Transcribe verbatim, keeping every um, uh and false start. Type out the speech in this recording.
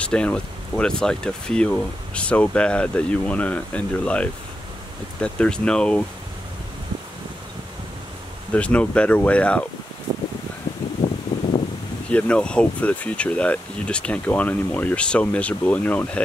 Understand what, what it's like to feel so bad that you wanna end your life. Like that there's no there's no better way out. You have no hope for the future, that you just can't go on anymore. You're so miserable in your own head.